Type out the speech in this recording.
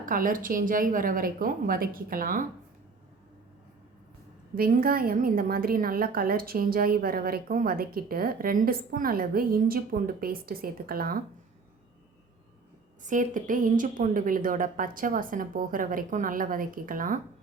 Colour change ஆகி வர வரைக்கும் வதக்கிக்கலாம். வெங்காயம் இந்த மாதிரி நல்லா கலர் சேஞ்ச் ஆகி வர வரைக்கும் வதக்கிட்டு 2 ஸ்பூன் அளவு இஞ்சி பூண்டு பேஸ்ட்டு சேர்த்துக்கலாம். சேர்த்துட்டு இஞ்சி பூண்டு விழுதோட பச்சை வாசனை போகிற வரைக்கும் நல்லா வதக்கிக்கலாம்.